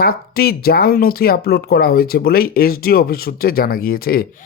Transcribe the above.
7টি জাল নথি আপলোড করা হয়েছে বলেই এসডিও অফিস সূত্রে জানা গিয়েছে।